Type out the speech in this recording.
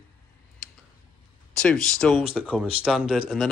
Two stools that come as standard, and then